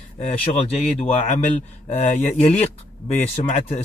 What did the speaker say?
شغل جيد وعمل يليق بسمعة.